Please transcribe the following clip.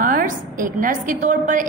एक नर्स के तौर पर।